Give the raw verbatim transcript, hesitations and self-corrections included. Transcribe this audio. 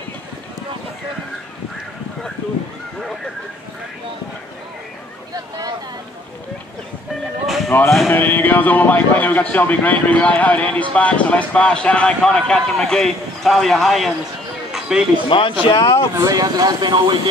Right, thirteen girls all the way clean. We've got Shelby Green, Ruby Mayhood, Andy Sparks, Celeste Barr, Shannon O'Connor, Catherine McGee, Talia Haynes, Phoebe Come on, Shel. In the lead as it has been all weekend.